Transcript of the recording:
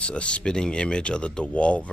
A spitting image of the DeWalt.